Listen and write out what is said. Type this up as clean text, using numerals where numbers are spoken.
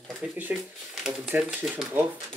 Paket geschickt. Auf dem Zettel steht schon drauf.